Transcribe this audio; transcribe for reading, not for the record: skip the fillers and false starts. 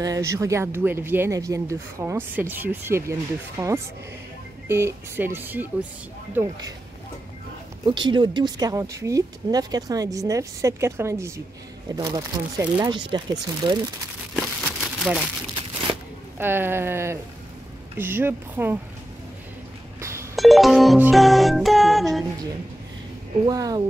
Je regarde d'où elles viennent. Elles viennent de France. Celles-ci aussi, elles viennent de France. Et celles-ci aussi. Donc, au kilo 12,48, 9,99, 7,98. Eh bien, on va prendre celles-là. J'espère qu'elles sont bonnes. Voilà. Je prends... Waouh!